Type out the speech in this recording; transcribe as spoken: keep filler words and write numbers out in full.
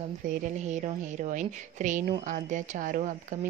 Serial hero heroine Srinu Aadya Charu upcoming.